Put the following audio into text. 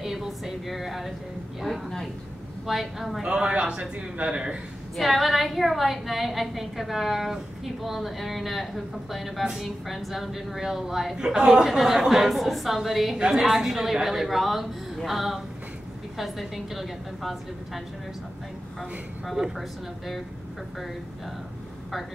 Able savior attitude. Yeah. White knight. White, oh my god. Oh my gosh, that's even better. See, when I hear white knight, I think about people on the internet who complain about being friend-zoned in real life, coming to the defense of somebody who's actually really wrong, Yeah. Because they think it'll get them positive attention or something from a person of their preferred partner.